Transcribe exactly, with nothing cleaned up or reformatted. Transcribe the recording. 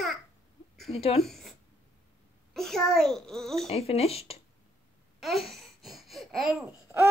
You done? Sorry. Are you finished? And.